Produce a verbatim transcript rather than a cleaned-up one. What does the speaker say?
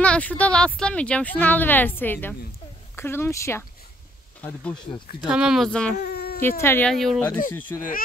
Şu dalı aslamayacağım. Şunu alıverseydim. Kırılmış ya. Hadi boş ver. Bir daha Tamam o zaman. Yeter ya, yoruldum. Hadi şimdi şöyle.